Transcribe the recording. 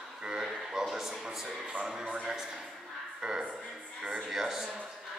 Good. Well disciplined. Sit in front of me or next to me. Good. Good. Yes.